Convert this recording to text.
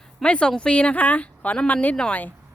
ไม่ส่งฟรีนะคะ ขอน้ำมันนิดหน่อย